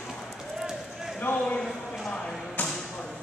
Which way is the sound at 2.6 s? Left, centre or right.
Left.